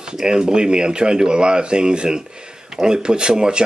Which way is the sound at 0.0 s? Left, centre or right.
Right.